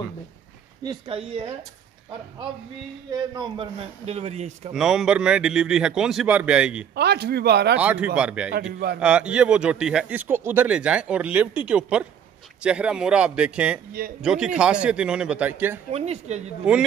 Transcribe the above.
इसका ये है। और अब भी ये नवंबर में डिलीवरी है इसका। नवंबर में डिलीवरी है। कौन सी बार ब्याएगी? आठवीं बार। आठवीं बार ब्याएगी। ये वो जोटी है, इसको उधर ले जाएं और लेवटी के ऊपर चेहरा मोरा आप देखें, जो कि खासियत इन्होंने बताई क्या 19 केजी।